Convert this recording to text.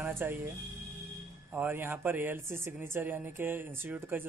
आना चाहिए। और यहाँ पर ALC signature यानी कि इंस्टीट्यूट का जो।